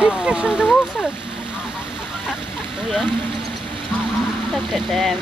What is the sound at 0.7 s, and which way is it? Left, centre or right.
Speech, centre.